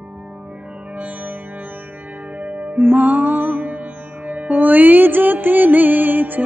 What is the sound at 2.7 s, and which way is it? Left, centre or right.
Music, right.